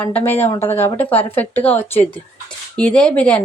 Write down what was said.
మంట మీద ఉంటుంది కాబట్టి పర్ఫెక్ట్గా వచ్చేది. ఇదే బిర్యానీ.